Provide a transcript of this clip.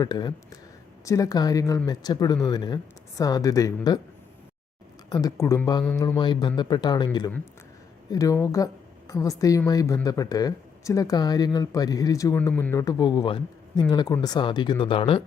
ചില കാര്യങ്ങൾ മെച്ചപ്പെടുന്നതിന് സാധ്യതയുണ്ട്. അത് കുടുംബാംഗങ്ങളുമായി ബന്ധപ്പെട്ടാണെങ്കിലും രോഗ അവസ്ഥയുമായി ബന്ധപ്പെട്ട് ചില കാര്യങ്ങൾ പരിഹരിച്ചുകൊണ്ട് മുന്നോട്ട് പോകുവാൻ നിങ്ങളെക്കൊണ്ട് സാധിക്കുന്നതാണ്.